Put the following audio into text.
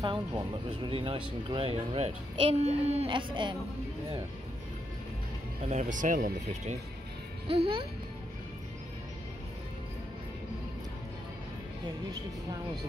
Found one that was really nice and grey and red. In SM. Yeah. And they have a sale on the 15th. Mm-hmm. Yeah, usually flowers are